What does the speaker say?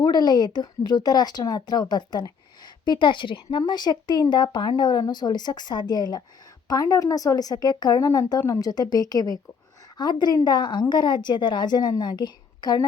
ಕೂಡಲೇ ಎದ್ದು ಧೃತರಾಷ್ಟ್ರನ ಹತ್ರ ಬರ್ತಾನೆ. ಪಿತಾಶ್ರೀ, ನಮ್ಮ ಶಕ್ತಿಯಿಂದ ಪಾಂಡವರನ್ನು ಸೋಲಿಸೋಕ್ಕೆ ಸಾಧ್ಯ ಇಲ್ಲ. ಪಾಂಡವ್ರನ್ನ ಸೋಲಿಸೋಕ್ಕೆ ಕರ್ಣನಂಥವ್ರು ನಮ್ಮ ಜೊತೆ ಬೇಕೇ ಬೇಕು. ಆದ್ದರಿಂದ ಅಂಗರಾಜ್ಯದ ರಾಜನನ್ನಾಗಿ ಕರ್ಣ.